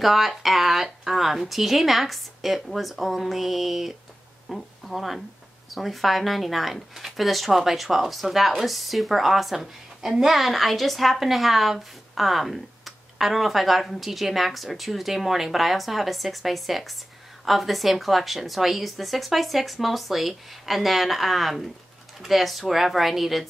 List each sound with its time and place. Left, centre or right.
0.0 s speech: centre